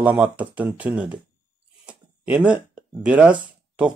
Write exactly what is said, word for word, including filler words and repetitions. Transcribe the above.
Саламаттыктын түнү деп. Эми бир аз.